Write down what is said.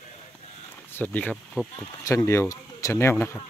สวัสดีครับพบกับช่างเดียว Channel นะครับ